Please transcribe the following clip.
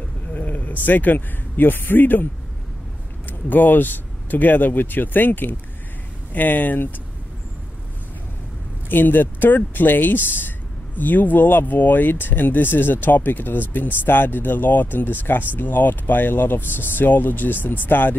Second, your freedom goes together with your thinking. And in the third place, you will avoid, and this is a topic that has been studied a lot and discussed a lot by a lot of sociologists and